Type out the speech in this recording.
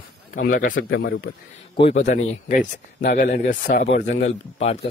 हमला कर सकते हैं हमारे ऊपर, कोई पता नहीं है गाइस। नागालैंड का सांप और जंगल भारत का।